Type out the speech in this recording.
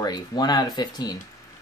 Already. 1 out of 15.